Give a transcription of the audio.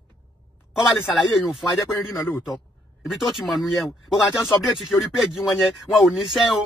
Kọ́ wá lè ṣàlàyé èèyàn fún ajẹ́ pé ń rìnà lóòótọ́. Ibi tó ti mọ̀ nù yẹn o. Gbogbo àti ẹ̀ ń sọ update kí orí péèjì wọn yẹn, wọn ò ní iṣẹ́ o.